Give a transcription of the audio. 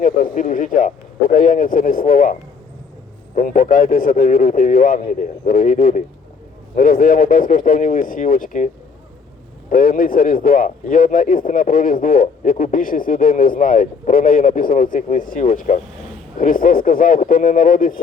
Та стилю життя. Покаяння — це не слова. Тому покайтеся та віруйте в Євангеліє, дорогі люди. Ми роздаємо безкоштовні листівочки. Таємниця Різдва. Є одна істина про Різдво, яку більшість людей не знають. Про неї написано в цих листівочках. Христос сказав, хто не народиться